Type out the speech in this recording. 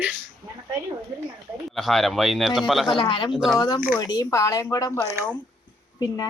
പലഹാരം, വൈകുന്നേരത്തെ പലഹാരം. ഗോതമ്പ് പൊടിയും പാളയംകോടൻ പഴവും പിന്നെ.